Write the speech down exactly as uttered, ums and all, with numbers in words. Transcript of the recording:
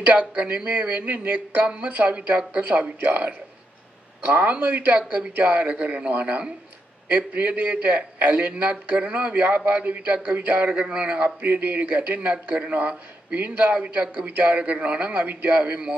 විතක්ක නෙමේ වෙන්නේ නෙක්ඛම්ම සවිතක්ක සවිචාර. කාම විතක්ක විචාර කරනවා නම් ඒ ප්‍රිය දෙයට ඇලෙන්නත් කරනවා, ව්‍යාපාද විතක්ක විචාර කරනවා නම් අප්‍රිය දෙයට ගැටෙන්නත් කරනවා, විහිංසා විතක්ක විචාර කරනවා නම් අවිද්‍යාවෙන්.